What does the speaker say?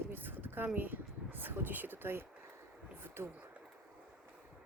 Tymi schodkami schodzi się tutaj w dół.